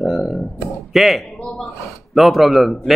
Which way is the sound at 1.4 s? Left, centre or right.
Centre.